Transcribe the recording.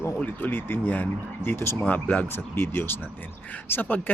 Ulit-ulitin yan dito sa mga vlogs at videos natin. Sapagkat